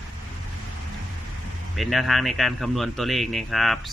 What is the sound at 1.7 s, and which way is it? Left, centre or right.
A man's voice, centre.